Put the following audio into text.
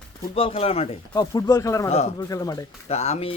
Football খেলার মাঠে। ও, football খেলার মাঠে। হ্যাঁ। ফুটবল খেলার মাঠে। তা আমি।